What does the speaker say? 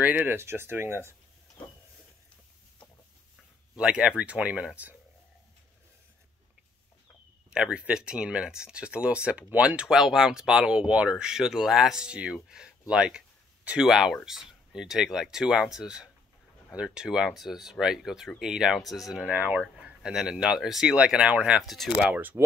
Is just doing this like every 20 minutes, every 15 minutes, just a little sip. One 12-ounce bottle of water should last you like 2 hours. You take like 2 ounces, another 2 ounces, right? You go through 8 ounces in an hour, and then another, see, like an hour and a half to 2 hours.